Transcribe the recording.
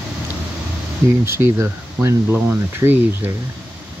You can see the wind blowing the trees there.